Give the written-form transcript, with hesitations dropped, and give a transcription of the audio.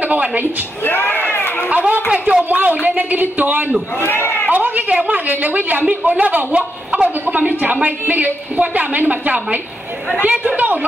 Nebo wananchi. Ako okwek chomwoe olenen kilito ano. Ako kikemwa kele William ole kowo akot komami chamait, kwo chamait nema chamait. Kechute olo.